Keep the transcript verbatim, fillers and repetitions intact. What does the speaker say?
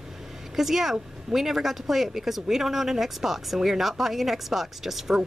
'Cause yeah, we never got to play it because we don't own an Xbox, and we are not buying an Xbox just for